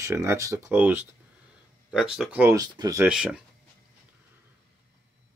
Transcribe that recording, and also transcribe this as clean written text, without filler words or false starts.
That's the closed position.